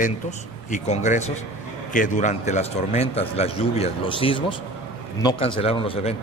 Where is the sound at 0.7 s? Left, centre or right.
Centre.